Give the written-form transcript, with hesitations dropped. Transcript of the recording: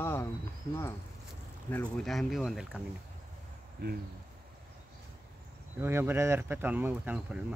No, me lo cuidas en vivo del camino. Yo siempre de respeto, no me gustan los problemas.